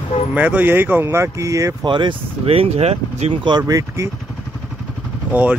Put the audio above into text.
मैं तो यही कहूँगा कि ये फॉरेस्ट रेंज है जिम कॉर्बेट की, और।